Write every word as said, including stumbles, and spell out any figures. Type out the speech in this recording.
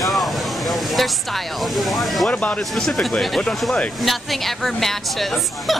Their style. What about it specifically? What don't you like? Nothing ever matches.